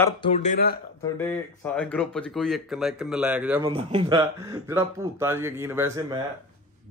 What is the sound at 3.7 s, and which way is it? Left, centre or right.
Speech, centre.